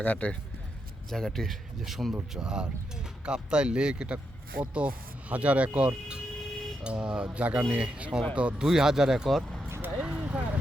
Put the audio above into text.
জায়গাটির যে সৌন্দর্য। আর কাপ্তাই লেক এটা কত হাজার একর জায়গা নিয়ে, সম্ভবত 2000 একর।